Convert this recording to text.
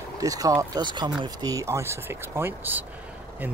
This car does come with the ISOFIX points in